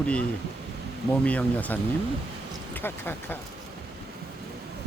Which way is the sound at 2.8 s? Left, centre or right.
Centre.